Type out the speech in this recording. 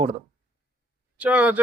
కూడదు.